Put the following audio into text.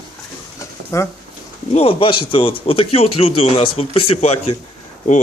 А? Ну, от бачите, отакі от люди у нас, от посіпаки.